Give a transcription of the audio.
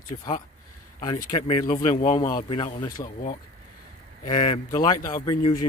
Hat, and it's kept me lovely and warm while I've been out on this little walk. The light that I've been using